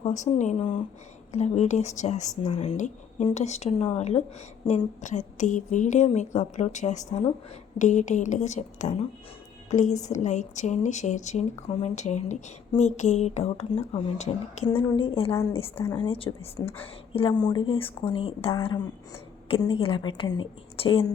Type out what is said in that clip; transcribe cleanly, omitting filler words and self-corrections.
కోసం నేను ఇలా వీడియోస్ చేస్తున్నానండి. ఇంట్రెస్ట్ ఉన్న వాళ్ళు నేను ప్రతి వీడియో మీకు అప్లోడ్ చేస్తాను, డీటెయిల్గా చెప్తాను. ప్లీజ్ లైక్ చేయండి, షేర్ చేయండి, కామెంట్ చేయండి. మీకు ఏ డౌట్ ఉన్నా కామెంట్ చేయండి. కింద నుండి ఎలా అందిస్తాను అనేది చూపిస్తున్నాను. ఇలా ముడి వేసుకొని దారం కిందకి ఇలా పెట్టండి. చేయి.